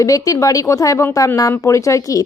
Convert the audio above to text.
ওই ব্যক্তির বাড়ি কোথায় এবং তার নাম পরিচয় কি?